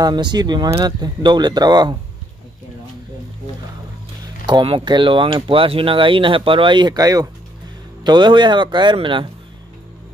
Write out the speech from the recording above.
Me sirve, imagínate, doble trabajo. ¿Cómo que lo van a empujar si una gallina se paró ahí y se cayó? Todo eso ya se va a caer, mira.